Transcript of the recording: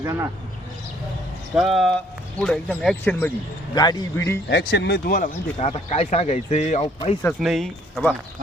ना का पुढं एकदम ॲक्शन मध्ये गाडी बिडी. ॲक्शन मध्ये तुम्हाला माहिती आहे का आता काय सांगायचंय? अहो, पैसाच नाही बा.